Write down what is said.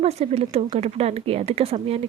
సభ్యులతో గడపడానికి అధిక సమయాన్ని.